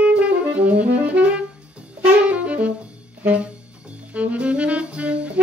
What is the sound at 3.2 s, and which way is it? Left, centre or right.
Music, right.